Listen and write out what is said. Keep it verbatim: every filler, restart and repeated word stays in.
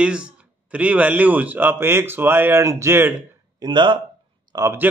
These three values of x, y and z in the object.